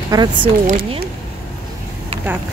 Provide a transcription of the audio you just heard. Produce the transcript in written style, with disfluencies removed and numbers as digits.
Рационе. Так,